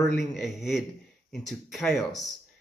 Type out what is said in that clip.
Barreling ahead into chaos.